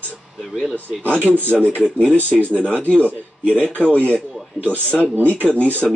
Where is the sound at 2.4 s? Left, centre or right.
Left.